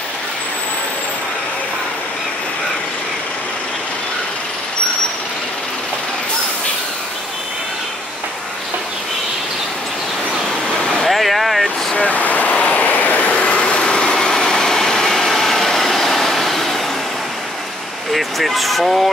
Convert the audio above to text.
Yeah, it's if it's full,